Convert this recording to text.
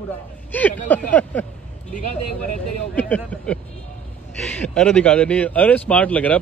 अरे दिखा दे, नहीं अरे स्मार्ट लग रहा है।